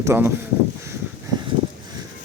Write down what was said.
Фонтану.